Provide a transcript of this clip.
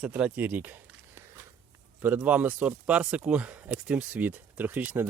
Це третій рік. Перед вами сорт персику Extreme Sweet, трьохрічне.